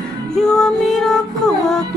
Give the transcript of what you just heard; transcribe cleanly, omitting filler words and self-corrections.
You are miracle.